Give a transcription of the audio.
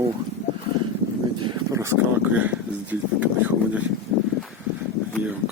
Іноді проскакує, з дітками ходять. Є.